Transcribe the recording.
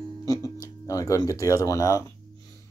I'm gonna go ahead and get the other one out.